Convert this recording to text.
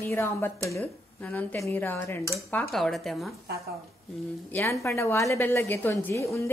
ನೀರ ಬತ್ತುಂಡು ನಾನಂತೆ ನೀರ ಆರೆಂಡು ಪಾಕ ಅವಡತೆ ಅಮ್ಮ. ಯಾನ್ ಪಂಡ ವಾಲೆ ಬೆಲ್ಲಗೆ ತೊಂಜಿ ಉಂದೆ.